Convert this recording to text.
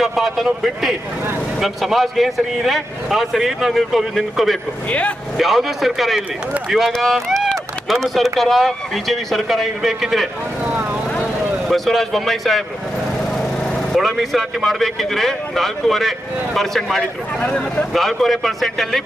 ಪಕ್ಷಪಾತನು ಬಿಟ್ಟು ನಮ್ಮ ಸಮಾಜಕ್ಕೆ ಏನ್ ಸರಿ ಇದೆ ಆ ಸರಿ ನಾವು ನಿಲ್ಕೋಬೇಕು. ಯಾವುದೇ ಸರ್ಕಾರ ಇಲ್ಲಿ ಇವಾಗ ನಮ್ಮ ಸರ್ಕಾರ ಬಿಜೆಪಿ ಸರ್ಕಾರ ಇರ್ಬೇಕಿದ್ರೆ ಬಸವರಾಜ ಬೊಮ್ಮಾಯಿ ಸಾಹೇಬ್ರು ಒಳ ಮೀಸಲಾತಿ ಮಾಡ್ಬೇಕಿದ್ರೆ 4.5% ಮಾಡಿದ್ರು. 4.5% ಅಲ್ಲಿ.